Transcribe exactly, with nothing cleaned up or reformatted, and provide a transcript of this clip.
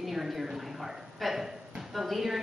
Near and dear to my heart. But the leader